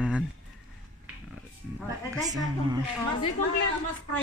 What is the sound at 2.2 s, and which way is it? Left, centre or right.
Speech, centre.